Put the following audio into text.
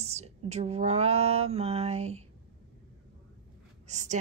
Draw my stem.